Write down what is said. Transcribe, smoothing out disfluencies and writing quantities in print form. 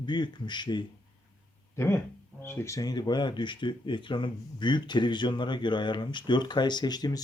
Büyükmüş şey. Değil mi? Evet. 87 bayağı düştü. Ekranı büyük televizyonlara göre ayarlanmış. 4K'yı seçtiğimiz.